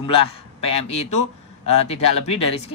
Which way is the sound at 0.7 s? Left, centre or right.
Centre.